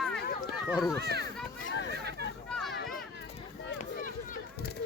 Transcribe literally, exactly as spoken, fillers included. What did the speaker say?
Хорош.